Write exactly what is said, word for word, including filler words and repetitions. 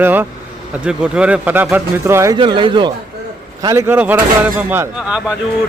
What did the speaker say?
હો. હજુ ગોઠવારે ફટાફટ મિત્રો આવી જાઓ ને લઈ જાઓ, ખાલી કરો ફટાફટ. અરે માલ આ બાજુ.